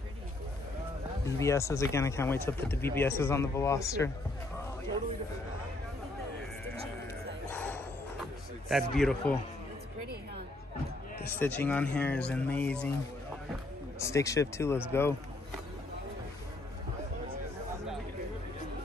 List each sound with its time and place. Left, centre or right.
1.2 s speech: centre
7.5 s a sound: centre
11.3 s speech: centre
13.9 s speech: centre